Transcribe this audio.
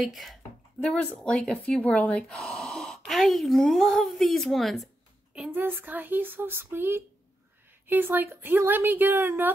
Like, there was like a few where I'm like, oh, I love these ones. And this guy, he's so sweet. He's like, he let me get another.